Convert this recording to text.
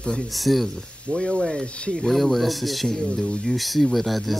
Scissors. Boy, your ass cheating. Boy, your ass is cheating, dude. You see what I just